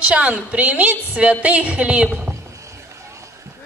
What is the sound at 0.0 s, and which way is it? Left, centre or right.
A woman's voice, centre.